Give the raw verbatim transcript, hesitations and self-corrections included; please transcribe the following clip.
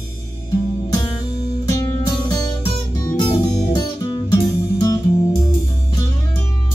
(no speech)